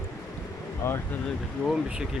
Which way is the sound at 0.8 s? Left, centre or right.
Left.